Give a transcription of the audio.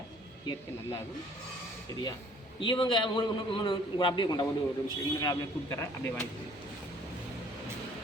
இயற்கை நல்லாகும். சரியா? இவங்க மூணு மூணு மூணு உங்களை அப்படியே கொண்டா ஒரு நிமிஷம் இவங்களுக்கு அப்படியே கொடுத்துட்றேன், அப்படியே வாங்கிக்கோங்க.